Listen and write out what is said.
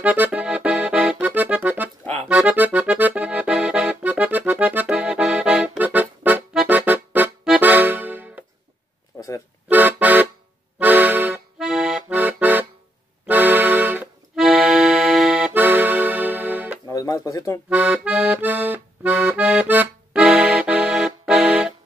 A. Va a ser. Una vez más, despacito.